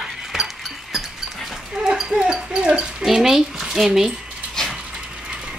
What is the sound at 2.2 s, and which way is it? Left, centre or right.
Speech, right.